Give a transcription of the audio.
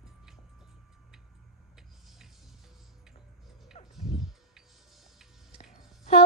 How